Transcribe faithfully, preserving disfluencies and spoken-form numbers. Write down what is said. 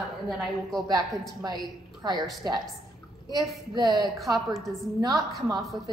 And then I will go back into my prior steps. If the copper does not come off with the